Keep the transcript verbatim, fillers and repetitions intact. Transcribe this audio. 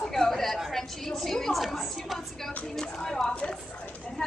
Ago that Frenchie came into my, two months ago, came into my office and had.